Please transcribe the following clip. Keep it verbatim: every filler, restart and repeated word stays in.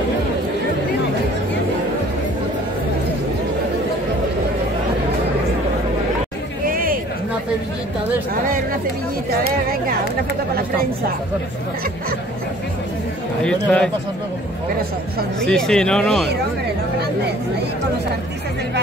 Una cevillita de esta. A ver, una cevillita, a ver, venga, una foto para la prensa. Ahí está. Pero son, sonríe, Sí, sí, no, no. Hombre, los grandes, ahí con los artistas del barrio.